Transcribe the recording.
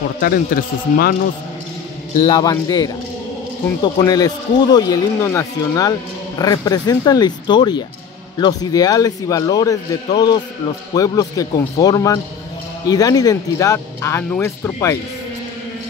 Portar entre sus manos la bandera, junto con el escudo y el himno nacional, representan la historia, los ideales y valores de todos los pueblos que conforman y dan identidad a nuestro país.